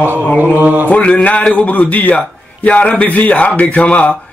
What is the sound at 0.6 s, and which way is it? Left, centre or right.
Mantra, right.